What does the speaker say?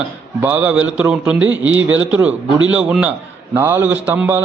బాగా వెలుతురు ఉంటుంది. ఈ వెలుతురు గుడిలో ఉన్న 4 స్తంభాల.